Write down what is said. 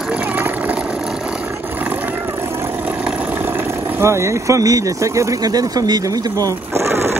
Olha, é em família, isso aqui é brincadeira de família, muito bom.